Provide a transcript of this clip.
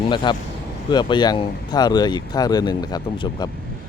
นะครับ เพื่อไปยังท่าเรืออีกท่าเรือหนึ่งนะครับท่านผู้ชมครับ